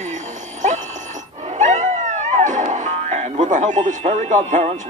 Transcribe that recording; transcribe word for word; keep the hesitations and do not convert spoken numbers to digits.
And with the help of his fairy godparents,